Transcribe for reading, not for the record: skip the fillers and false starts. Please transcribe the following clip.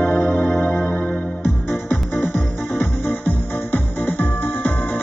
(no speech)